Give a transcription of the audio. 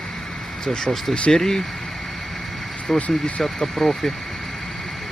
Це шостої серії 180 профі.